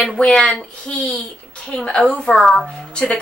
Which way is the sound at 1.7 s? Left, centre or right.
Centre.